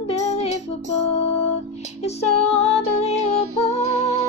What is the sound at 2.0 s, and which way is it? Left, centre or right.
Music, left.